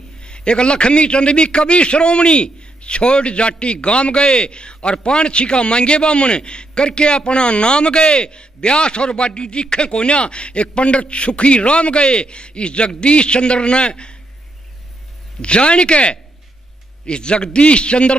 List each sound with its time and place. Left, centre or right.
0.2 s a man's voice: left
15.4 s a man's voice: left